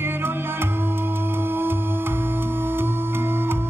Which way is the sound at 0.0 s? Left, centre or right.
Right.